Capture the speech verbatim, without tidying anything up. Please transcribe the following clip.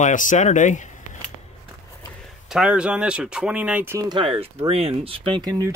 Last Saturday. Tires on this are twenty nineteen tires, brand spanking new.